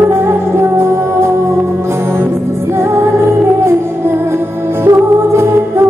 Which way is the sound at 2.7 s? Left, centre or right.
Right.